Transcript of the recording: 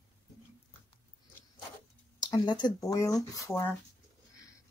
And let it boil for